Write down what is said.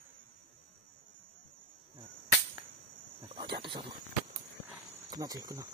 Oh, jatuh satu. Kena cuy, kena.